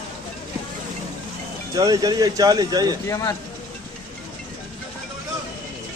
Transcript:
चलिए चलिए 40 जाइए। मत।